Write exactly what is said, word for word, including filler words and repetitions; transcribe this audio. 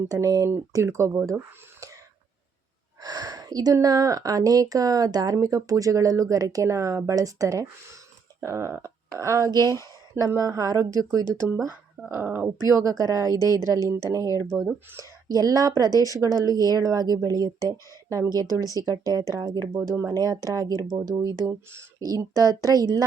ಅಂತಲೇ ತಿಳ್ಕೊಬೋದು. ಇದನ್ನು ಅನೇಕ ಧಾರ್ಮಿಕ ಪೂಜೆಗಳಲ್ಲೂ ಗರಿಕೆನ ಬಳಸ್ತಾರೆ. ಹಾಗೆ ನಮ್ಮ ಆರೋಗ್ಯಕ್ಕೂ ಇದು ತುಂಬ ಉಪಯೋಗಕರ ಇದೆ ಇದರಲ್ಲಿ ಅಂತಲೇ ಹೇಳ್ಬೋದು. ಎಲ್ಲ ಪ್ರದೇಶಗಳಲ್ಲೂ ಹೇರಳವಾಗಿ ಬೆಳೆಯುತ್ತೆ. ನಮಗೆ ತುಳಸಿ ಕಟ್ಟೆ ಹತ್ರ ಆಗಿರ್ಬೋದು, ಮನೆ ಹತ್ರ ಆಗಿರ್ಬೋದು, ಇದು ಇಂಥ ಹತ್ರ ಇಲ್ಲ.